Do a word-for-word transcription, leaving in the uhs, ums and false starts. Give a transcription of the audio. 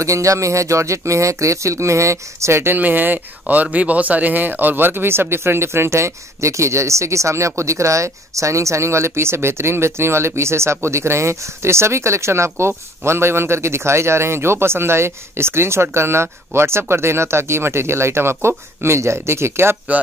Organza में है, georgette में है, क्रेप सिल्क में है, सैटिन में है और भी बहुत सारे हैं और वर्क भी सब डिफरेंट डिफरेंट हैं। देखिए जैसे कि सामने आपको दिख रहा है शाइनिंग शाइनिंग वाले पीस है, बेहतरीन बेहतरीन वाले पीसेस आपको दिख रहे हैं। तो ये सभी कलेक्शन आपको one by one करके दिखाए जा रहे हैं। जो पसंद आए स्क्रीनशॉट करना, व्हाट्सअप कर देना ताकि ये मटेरियल आइटम आपको मिल जाए। देखिए क्या।